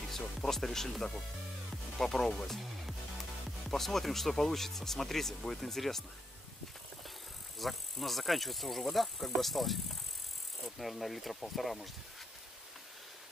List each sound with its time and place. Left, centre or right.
0.4 s speech: centre
3.7 s speech: centre
7.5 s speech: centre
10.8 s speech: centre